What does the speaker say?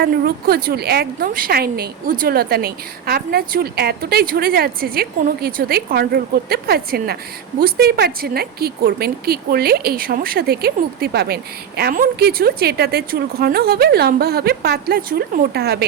রুক্ষ চুল, একদম শাইন নেই, উজ্জ্বলতা নেই। আপনার চুল এতটাই ঝরে যাচ্ছে যে কোনো কিছুতেই কন্ট্রোল করতে পারছেন না, বুঝতেই পারছেন না কি করবেন, কি করলে এই সমস্যা থেকে মুক্তি পাবেন। এমন কিছু যেটাতে চুল ঘন হবে, লম্বা হবে, পাতলা চুল মোটা হবে।